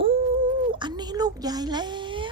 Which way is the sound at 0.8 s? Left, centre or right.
Centre.